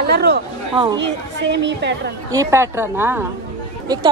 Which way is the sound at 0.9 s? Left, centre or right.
Right.